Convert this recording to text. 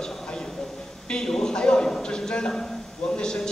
还有，比有还要有，这是真的。我们的身体。